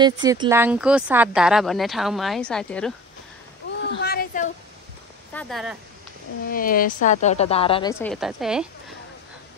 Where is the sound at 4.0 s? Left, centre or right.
Left.